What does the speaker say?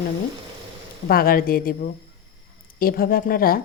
আমি বাগার দিয়ে দেব। এভাবে আপনারা।